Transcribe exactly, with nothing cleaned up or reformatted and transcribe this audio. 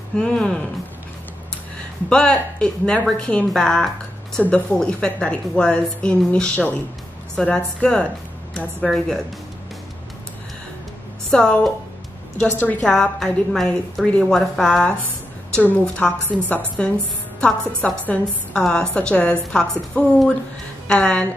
Hmm. But it never came back to the full effect that it was initially. So that's good. That's very good. So just to recap, I did my three-day water fast to remove toxin substance, toxic substance uh, such as toxic food and